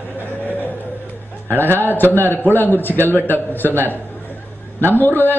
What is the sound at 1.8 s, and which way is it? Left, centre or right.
A man's voice, left.